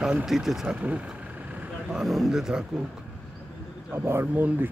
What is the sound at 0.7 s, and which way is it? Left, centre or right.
Vehicle, centre.